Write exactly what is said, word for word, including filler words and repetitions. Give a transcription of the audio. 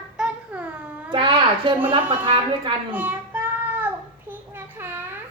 ต้นหอม จ้าเชิญมารับประทานด้วยกัน แล้วก็พริกนะคะ